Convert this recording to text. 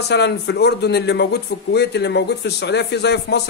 مثلا في الأردن، اللي موجود في الكويت، اللي موجود في السعودية، في زيه في مصر.